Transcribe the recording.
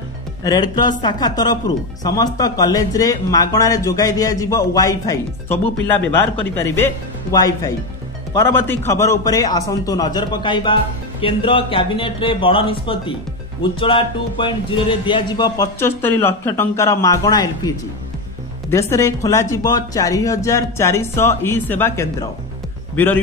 Red cross ଶାଖା ତରଫରୁ ସମସ୍ତ କଲେଜରେ ମାଗଣାରେ ଯୋଗାଇ ଦିଆଯିବ ୱାଇଫାଇ। ସବୁ ପିଲା ବ୍ୟବହାର କରିପାରିବେ ୱାଇଫାଇ। ପରବର୍ତ୍ତୀ ଖବର ଉପରେ ଆସନ୍ତୁ ନଜର ପକାଇବା। କେନ୍ଦ୍ର କ୍ୟାବିନେଟରେ ବଡ଼ ନିଷ୍ପତ୍ତି। ଉଜ୍ଜଳା 2.0ରେ ଦିଆଯିବ 75 ଲକ୍ଷ ଟଙ୍କାର ମାଗଣା ଏଲପିଜି। ଦେଶରେ ଖୋଲାଯିବ 4400 ଇ ସେବା କେନ୍ଦ୍ର। ବ୍ୟୁରୋ।